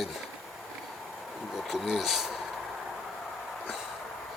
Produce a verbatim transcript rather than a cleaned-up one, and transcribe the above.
Bo to nie jest.